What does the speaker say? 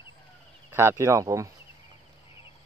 ขาดพี่น้องผม